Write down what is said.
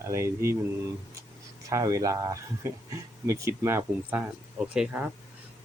อะไรที่มัน ฆ่าเวลา ไม่คิดมากฟุ้งซ่านโอเคครับ